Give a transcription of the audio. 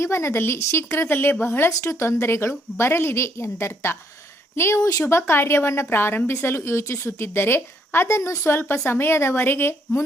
ಜೀವನದಲ್ಲಿ ಶೀಘ್ರದಲ್ಲೇ ಬಹಳಷ್ಟು ತೊಂದರೆಗಳು ಬರಲಿದೆ ಎಂದರ್ಥ. ನೀವು ಶುಭ ಕಾರ್ಯವನ್ನು ಪ್ರಾರಂಭಿಸಲು ಯೋಚಿಸುತ್ತಿದ್ದರೆ ಅದನ್ನು ಸ್ವಲ್ಪ ಸಮಯದವರೆಗೆ.